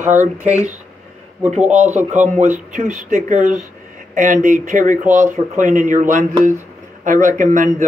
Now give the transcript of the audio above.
Hardcase, which will also come with two stickers and a terry cloth for cleaning your lenses. I recommend